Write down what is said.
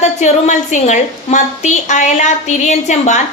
ചെറുമത്സ്യങ്ങൾ, മത്തി, അയല, തിരിയൻ ചെമ്പാൻ.